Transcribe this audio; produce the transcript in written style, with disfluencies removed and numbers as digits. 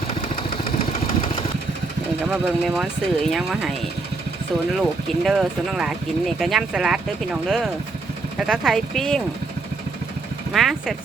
นี่ก็มาเบิ่งแม่มอนซื้ออิหยังมาให้ศูนย์ลูกกินเด้อศูนย์น้องหลากินนี่ก็ยำสลัดเด้อพี่น้องเด้อ แล้วก็ไข่ปิ้ง มาแ